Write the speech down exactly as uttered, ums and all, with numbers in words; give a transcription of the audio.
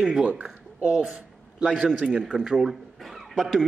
Framework of licensing and control, but to